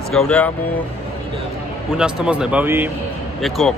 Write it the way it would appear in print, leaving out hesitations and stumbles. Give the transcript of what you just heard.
Z Gaudeamu. U nás to moc nebaví, jako.